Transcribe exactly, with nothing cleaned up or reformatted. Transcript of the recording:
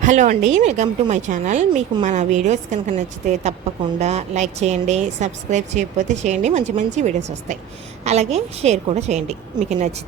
Hello అండి, welcome to my channel. మీకు మన వీడియోస్ కనుక నచ్చితే తప్పకుండా లైక్ చేయండి, సబ్స్క్రైబ్ చేయకపోతే చేయండి. మంచి మంచి వీడియోస్ వస్తాయి. అలాగే షేర్ కూడా చేయండి మీకు నచ్చితే.